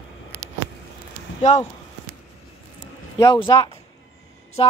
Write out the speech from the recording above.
Yo. Yo, Zach. Zach.